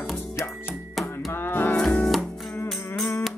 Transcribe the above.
Got to find mine.